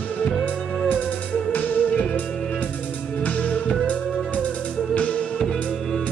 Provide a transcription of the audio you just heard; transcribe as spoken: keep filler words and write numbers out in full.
(no speech)